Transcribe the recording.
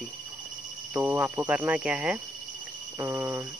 तो आपको करना क्या है,